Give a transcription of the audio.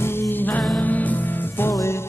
Sníhem poli.